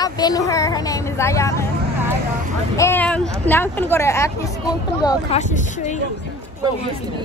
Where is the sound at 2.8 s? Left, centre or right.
Centre.